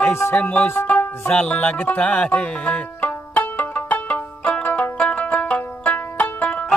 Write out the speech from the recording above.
ऐसे मोज जाल लगता है।